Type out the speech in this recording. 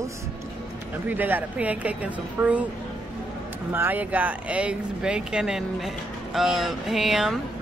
And PJ got a pancake and some fruit. Maya got eggs, bacon, and ham.